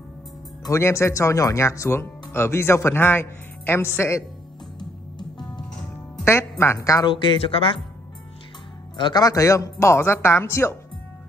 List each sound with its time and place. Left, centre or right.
0.7 s speech: left
6.6 s speech: left
7.1 s speech: left
8.9 s speech: left
9.2 s speech: left